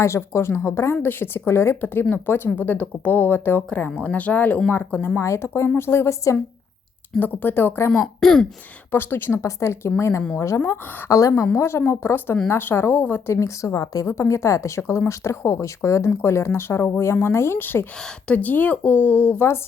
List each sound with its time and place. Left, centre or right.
0.0 s speech: left
4.7 s speech: left
5.2 s speech: left
7.2 s speech: left
8.0 s speech: centre
8.9 s speech: left
9.4 s speech: left
10.7 s a woman's voice: left
11.5 s speech: left
13.3 s a woman's voice: left
14.1 s speech: left
18.3 s speech: left